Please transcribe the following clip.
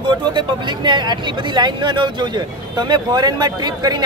ગોઠવો કે પબ્લિકને આટલી બધી લાઈન ન જોઈએ. તમે ફોરેનમાં ટ્રીપ કરીને.